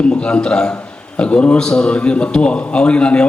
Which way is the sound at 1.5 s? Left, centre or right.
Centre.